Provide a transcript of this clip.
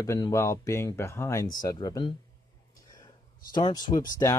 Ribbon while being behind said ribbon. Storm swoops down.